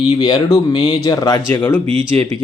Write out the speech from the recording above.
ಇವೆರಡು ಮೇಜರ್ ರಾಜ್ಯಗಳು ಬಿಜೆಪಿಗೆ.